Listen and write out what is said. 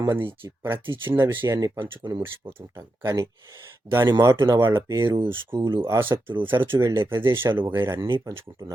సంబంధించి ప్రతి చిన్న విషయాన్ని పంచుకొని మురిసిపోతుంటాం. కానీ దాని మాటున వాళ్ళ పేరు, స్కూలు, ఆసక్తులు, తరచు వెళ్ళే ప్రదేశాలు వగైరా అన్నీ పంచుకుంటున్నాం.